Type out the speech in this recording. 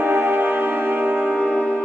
(no speech)